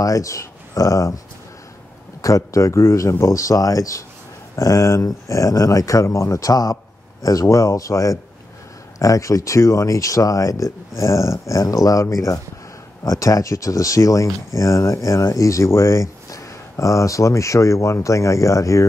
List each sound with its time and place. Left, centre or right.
0.0 s speech: left
2.2 s speech: left